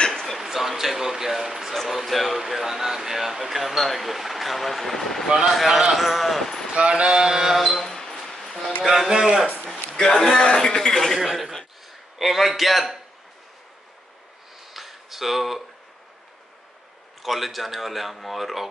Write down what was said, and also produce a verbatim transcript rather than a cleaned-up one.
Sound check हो गया, सब हो गया, खाना आ गया, खाना आ गया, खाना खाना खाना खाना गाना गाना। Oh my God. So college जाने वाले हम और।